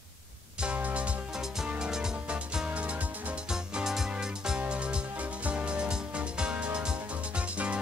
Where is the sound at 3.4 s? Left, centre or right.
Centre.